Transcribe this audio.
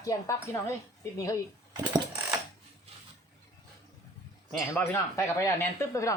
เกลี้ยงตับพี่น้องเอ้ยติดนี่เขาอีก เนี่ยเห็นบ่พี่น้องใส่เข้าไปแล้วแน่นตึ๊บเลยพี่น้อง